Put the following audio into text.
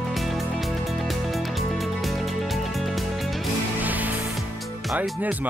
Aj dnes